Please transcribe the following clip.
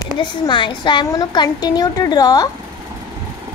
This is my, so I'm going to continue to draw.